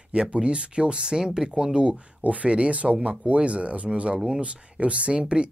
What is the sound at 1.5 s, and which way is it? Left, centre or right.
Speech, right.